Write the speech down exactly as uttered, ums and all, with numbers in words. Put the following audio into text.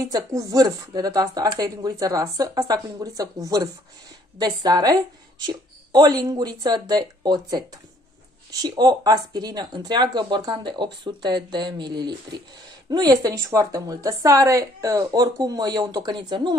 Cu vârf, de data asta, asta e linguriță rasă, asta cu linguriță cu vârf de sare și o linguriță de oțet și o aspirină întreagă, borcan de opt sute de mililitri. Nu este nici foarte multă sare, oricum e o tocăniță nu.